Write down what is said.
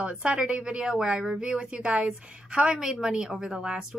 It Saturday video where I review with you guys how I made money over the last